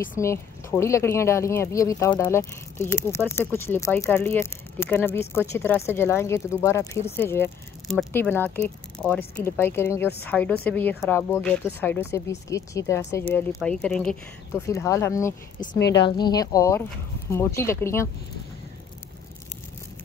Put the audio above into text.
इसमें थोड़ी लकड़ियाँ डाली हैं, अभी अभी ताव डाला है तो ये ऊपर से कुछ लिपाई कर ली है, लेकिन अभी इसको अच्छी तरह से जलाएंगे तो दोबारा फिर से जो है मट्टी बना के और इसकी लिपाई करेंगे। और साइडों से भी ये ख़राब हो गया तो साइडों से भी इसकी अच्छी तरह से जो है लिपाई करेंगे। तो फ़िलहाल हमने इसमें डालनी है और मोटी लकड़ियाँ।